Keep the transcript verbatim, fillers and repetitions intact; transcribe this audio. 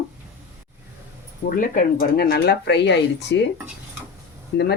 உருளைக்கிழங்கு பாருங்கள், நல்லா ஃப்ரை ஆயிடுச்சு. இந்த மாதிரி.